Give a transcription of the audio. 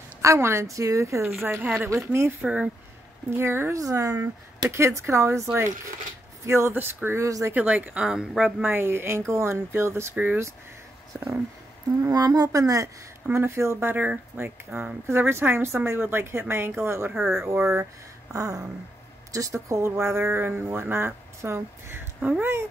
I wanted to because I've had it with me for years, and the kids could always like feel the screws. They could like rub my ankle and feel the screws. So, well, I'm hoping that I'm gonna feel better, like, because every time somebody would like hit my ankle, it would hurt, or just the cold weather and whatnot. So, all right.